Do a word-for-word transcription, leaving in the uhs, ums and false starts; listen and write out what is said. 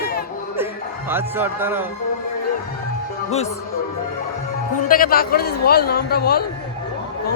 First shot, দাঁড়াও। ঘুষ। কোনটাকে তাক করেছিস বল, নামটা বল।